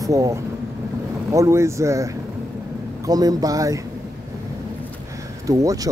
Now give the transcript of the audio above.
For always coming by to watch.